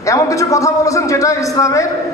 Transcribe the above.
এমন কিছু কথা বলেছেন যেটা ইসলামের।